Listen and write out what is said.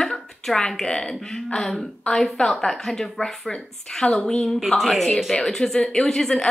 Snapdragon. I felt that kind of referenced Halloween party a bit, which is an